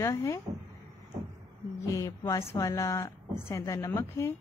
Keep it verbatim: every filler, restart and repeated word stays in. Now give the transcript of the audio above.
है, ये उपवास वाला सेंधा नमक है।